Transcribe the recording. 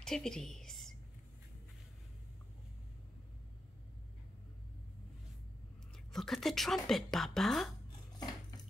Activities. Look at the trumpet, Papa.